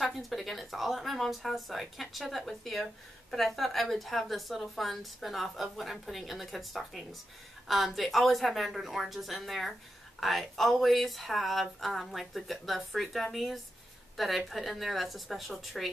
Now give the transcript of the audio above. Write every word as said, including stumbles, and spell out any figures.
Stockings, but again, it's all at my mom's house, so I can't share that with you. But I thought I would have this little fun spin-off of what I'm putting in the kids' stockings. Um, they always have mandarin oranges in there. I always have um, like the, the fruit gummies that I put in there. That's a special treat.